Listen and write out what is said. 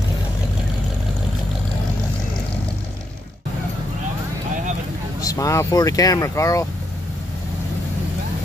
Smile for the camera, Carl.